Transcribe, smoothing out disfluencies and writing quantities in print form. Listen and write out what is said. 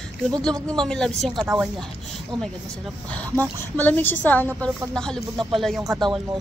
Lubog-lubog ni Mami Loves yung katawan niya. Oh my God, masarap. Malamig siya sa ano, pero pag nakalubog na pala yung katawan mo,